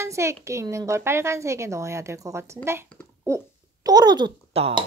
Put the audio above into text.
빨간색에 있는 걸 빨간색에 넣어야 될 것 같은데? 오, 떨어졌다.